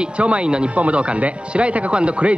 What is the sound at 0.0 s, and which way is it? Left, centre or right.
Speech, right.